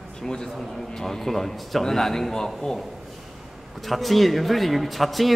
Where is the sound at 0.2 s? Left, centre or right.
Centre.